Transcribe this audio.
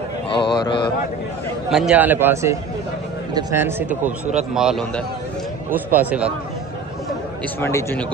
और मंजा वाले पासे ते फैंसी ते खूबसूरत माल होंदा है, उस पासे वक्त इस मंडी चों।